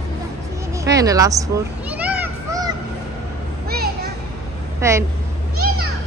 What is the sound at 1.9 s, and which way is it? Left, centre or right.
Children playing, centre.